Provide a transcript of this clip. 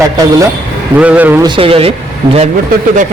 চাকাগুলো 2019-এর গাড়ি। ড্যাশবোর্ডটা একটু দেখা।